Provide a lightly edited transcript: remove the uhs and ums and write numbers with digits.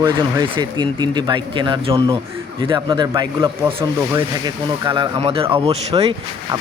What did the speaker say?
প্রয়োজন হয়েছে তিনটি বাইক কেনার জন্য। যদি আপনাদের বাইকগুলো পছন্দ হয়ে থাকে কোনো কালার, আমাদের অবশ্যই।